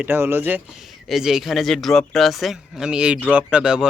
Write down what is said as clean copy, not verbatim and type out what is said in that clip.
এটা হলো যে এই যে এখানে যে ড্রপটা আছে, আমি এই ড্রপটা ব্যবহার।